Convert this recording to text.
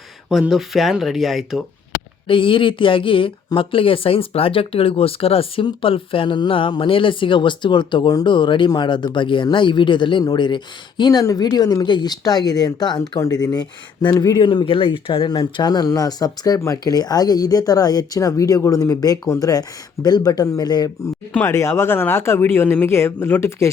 ಒಂದು fan ready ಆಯಿತು. ಈ ರೀತಿಯಾಗಿ ಮಕ್ಕಳಿಗೆ ಸೈನ್ಸ್ ಪ್ರಾಜೆಕ್ಟ್ಗಳಿಗೋಸ್ಕರ ಸಿಂಪಲ್ ಫ್ಯಾನನ್ನು ಮನೆಯಲ್ಲೇ ಸಿಗೋ ವಸ್ತುಗಳು ತೊಗೊಂಡು ರೆಡಿ ಮಾಡೋದು ಬಗೆಯನ್ನು ಈ ವಿಡಿಯೋದಲ್ಲಿ ನೋಡಿರಿ. ಈ ನನ್ನ ವಿಡಿಯೋ ನಿಮಗೆ ಇಷ್ಟ ಆಗಿದೆ ಅಂತ ಅಂದ್ಕೊಂಡಿದ್ದೀನಿ. ನನ್ನ ವಿಡಿಯೋ ನಿಮಗೆಲ್ಲ ಇಷ್ಟ ಆದರೆ ನನ್ನ ಚಾನಲ್ನ ಸಬ್ಸ್ಕ್ರೈಬ್ ಮಾಡ್ಕೊಳ್ಳಿ. ಹಾಗೆ ಇದೇ ಥರ ಹೆಚ್ಚಿನ ವೀಡಿಯೋಗಳು ನಿಮಗೆ ಬೇಕು ಅಂದರೆ ಬೆಲ್ ಬಟನ್ ಮೇಲೆ ಕ್ಲಿಕ್ ಮಾಡಿ. ಆವಾಗ ನಾನು ಹಾಕೋ ವಿಡಿಯೋ ನಿಮಗೆ ನೋಟಿಫಿಕೇಶನ್.